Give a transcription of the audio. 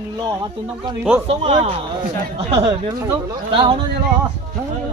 Lo mà tụi nó có lý sống à. Ra nó lo.